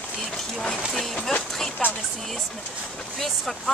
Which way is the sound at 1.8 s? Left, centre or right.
Left.